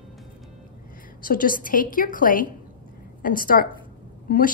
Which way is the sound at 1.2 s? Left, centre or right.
Left.